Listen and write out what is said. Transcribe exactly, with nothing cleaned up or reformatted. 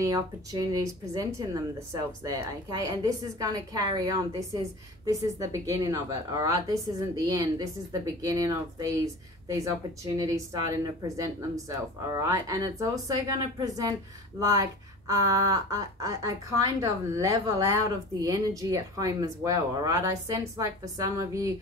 Opportunities presenting themselves there, okay? And this is going to carry on. This is this is the beginning of it, all right? This isn't the end. This is the beginning of these these opportunities starting to present themselves, all right? And it's also going to present like uh, a, a kind of level out of the energy at home as well, all right? I sense like for some of you,